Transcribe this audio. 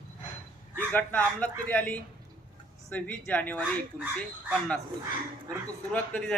ही घटना अंमलात कधी आली? 26 जानेवारी 1950 रोजी. परंतु सुरुवात कधी झाली?